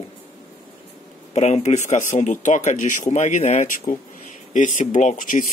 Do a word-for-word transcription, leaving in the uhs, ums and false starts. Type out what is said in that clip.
Para amplificação do toca-disco magnético, esse bloco de